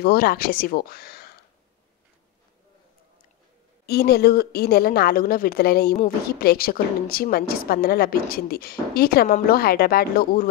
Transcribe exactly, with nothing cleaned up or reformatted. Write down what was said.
రాక్షసివో. ఈ నెల ఈ నెల నాలుగున విడుదలైన ఈ మూవీకి ప్రేక్షకుల నుంచి మంచి స్పందన లభించింది. ఈ క్రమంలో హైదరాబాద్లో ఊర్వశి.